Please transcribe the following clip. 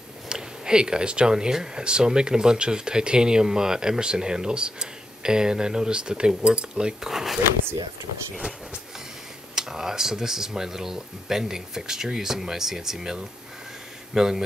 Hey guys, John here. So I'm making a bunch of titanium Emerson handles, and I noticed that they warp like crazy after machining. So this is my little bending fixture using my CNC milling.